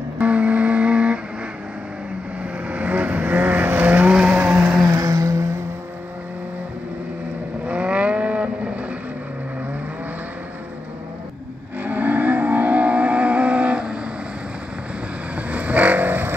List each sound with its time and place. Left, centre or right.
0.2 s vehicle: centre
2.7 s vehicle: right
4.8 s a sound: right
7.6 s vehicle: centre
11.8 s a sound: right
15.3 s vehicle: right